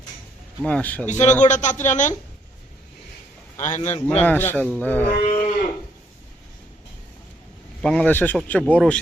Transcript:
মাশাআল্লাহ। পিছনে গরুটা তাড়াতাড়ি আনেন। আনেন, নেন, ঘুরান, ঘুরান। মাশাআল্লাহ, বাংলাদেশের সবচেয়ে বড়।